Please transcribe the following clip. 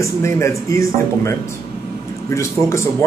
Something that's easy to implement. We just focus on one.